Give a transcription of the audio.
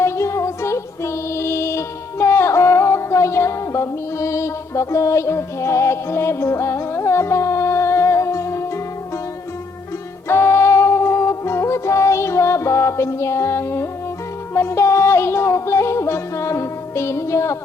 อายุ 14 หน้าอกก็ยังบ่มี บ่เกยอู้แขกและหมู่อาบัง เอาผัวไทยว่าบ่เป๋นหยัง มันได้ลูกแล้วมาค้ำ ตี๋นยอก